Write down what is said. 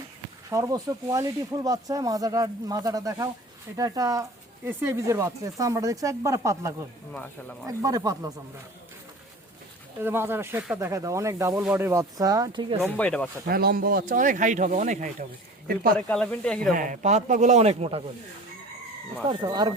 সর্বোচ্চ quality full বাচ্চা। মাজাটা দেখাও, এটা একটা এসিআই বীজের বাচ্চা। চামড়াটা দেখছো একবারে পাতলা করে, মাশাআল্লাহ। একবারে পাতলা চামড়া। এই যে মাজার শেপটা দেখা দাও, অনেক ডাবল বডির বাচ্চা, ঠিক আছে? লম্বা এটা বাচ্চাটা। হ্যাঁ, লম্বা বাচ্চা, অনেক হাইট হবে, অনেক হাইট হবে। দুই পারে কালা প্রিন্ট একই রকম। হ্যাঁ, পা হাত পা গুলো অনেক মোটা করে, বুঝতে পারছো? আর।